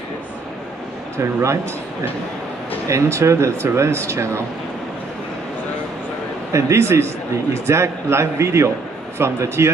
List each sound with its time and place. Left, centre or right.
1.1 s speech: right
2.9 s speech: right
6.5 s speech: right